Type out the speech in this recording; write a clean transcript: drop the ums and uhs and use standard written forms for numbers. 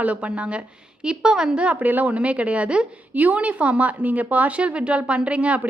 Allow பண்ணாங்க. இப்போ வந்து அப்படியெல்லாம் ஒன்றுமே கிடையாது. யூனிஃபார்மாக நீங்கள் பார்ஷியல் விட்ரால் பண்ணுறீங்க.